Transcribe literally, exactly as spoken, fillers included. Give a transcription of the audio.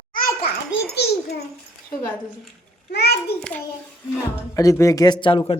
શું ખાધું છે? ના હોય. અજીતભાઈએ ગેસ ચાલુ કરી.